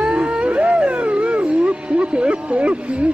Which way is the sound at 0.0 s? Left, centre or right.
Right.